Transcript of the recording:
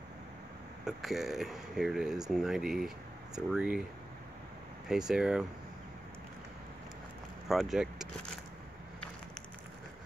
Okay, here it is, 93 Pace Arrow Project.